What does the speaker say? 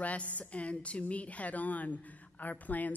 And to meet head-on our plans.